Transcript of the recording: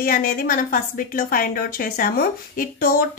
అనేది మనం first బిట్లో find out చేసాము. ఈ టోటల్.